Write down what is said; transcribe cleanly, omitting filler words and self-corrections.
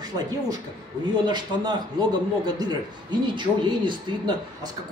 Шла девушка, у нее на штанах много-много дырок, и ничего, ей не стыдно. А с какой